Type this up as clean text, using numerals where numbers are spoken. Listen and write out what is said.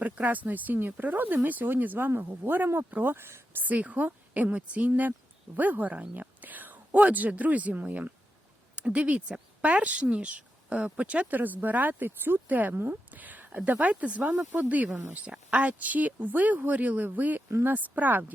Прекрасної осінньої природи ми сьогодні з вами говоримо про психоемоційне вигорання. Отже, друзі мої, дивіться, перш ніж почати розбирати цю тему, давайте з вами подивимося, а чи вигоріли ви насправді?